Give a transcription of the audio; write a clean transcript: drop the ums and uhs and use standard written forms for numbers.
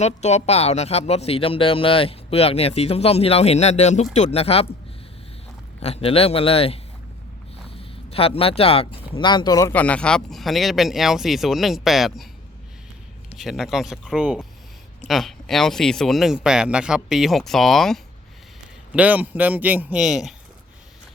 รถตัวเปล่านะครับ รถสีเดิมๆเลย เปลือกเนี่ยสีส้มๆที่เราเห็นน่ะเดิมทุกจุดนะครับ อ่ะเดี๋ยวเริ่มกันเลย ถัดมาจากด้านตัวรถก่อนนะครับคันนี้ก็จะเป็น L4018 เช็ดหน้ากล้องสักครู่ อ่ะ L4018 นะครับ ปี 62 เดิมเดิมจริงนี่